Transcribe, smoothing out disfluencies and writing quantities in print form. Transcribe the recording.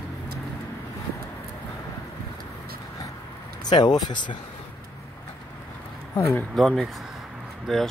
Це офіси. Домик, де я